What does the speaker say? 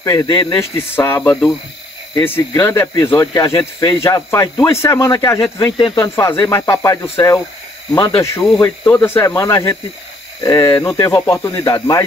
Perder neste sábado esse grande episódio que a gente fez. Já faz 2 semanas que a gente vem tentando fazer, mas Papai do Céu manda chuva e toda semana a gente não teve oportunidade. Mas